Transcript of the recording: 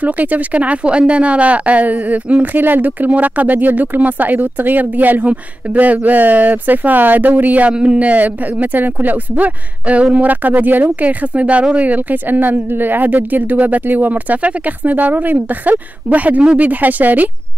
الوقيته فاش كنعرفوا اننا راه من خلال دوك المراقبة ديال دوك المصائد والتغيير ديالهم بصفة دورية من مثلا كل أسبوع، والمراقبة ديالهم كيخصني ضروري، لقيت ان العدد ديال الذبابات اللي هو مرتفع، فكيخصني ضروري ندخل بواحد المبيد حشري.